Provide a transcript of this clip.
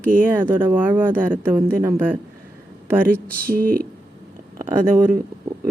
அதோட வாழ்வாதாரத்தை வந்து நம்ம பறித்து அதை ஒரு.